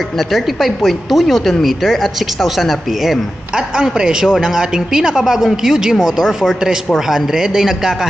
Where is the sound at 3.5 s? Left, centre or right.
Centre.